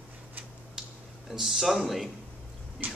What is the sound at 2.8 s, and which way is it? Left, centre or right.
Speech, right.